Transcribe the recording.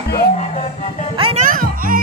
Ay, no! Ay!